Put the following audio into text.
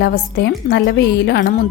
കാലാവസ്ഥയും നല്ല വെയിലാണ്.